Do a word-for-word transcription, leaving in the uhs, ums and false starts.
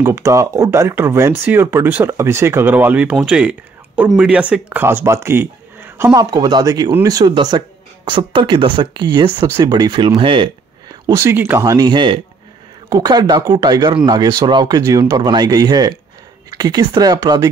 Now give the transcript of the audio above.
गुप्ता और डायरेक्टर वैमसी और प्रोड्यूसर अभिषेक अग्रवाल भी पहुंचे और मीडिया से खास बात की। हम आपको बता दें कि उन्नीस सौ दशक सत्तर के दशक की यह सबसे बड़ी फिल्म है, उसी की कहानी है। कुख्यात डाकू टाइगर नागेश्वर राव के जीवन पर बनाई गई है कि किस तरह आपराधिक।